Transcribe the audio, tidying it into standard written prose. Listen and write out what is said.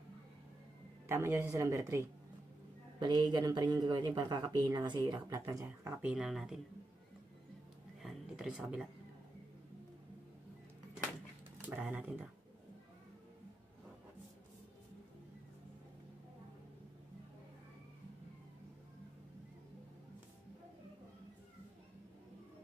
Tama nyo rin siya sa number 3. Bali, ganun pa rin yung gagawin natin. Parang kakapihin lang kasi naka-flat lang siya. Kakapihin lang natin. Yan, dito rin sa kabila. Yan. Barahan natin to.